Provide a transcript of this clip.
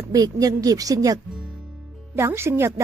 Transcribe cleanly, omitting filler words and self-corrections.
Biệt nhân dịp sinh nhật. Đón sinh nhật.